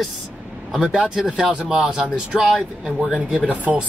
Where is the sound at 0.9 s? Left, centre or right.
Centre.